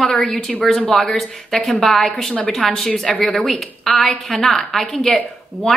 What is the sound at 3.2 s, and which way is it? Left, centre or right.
A woman's voice, centre.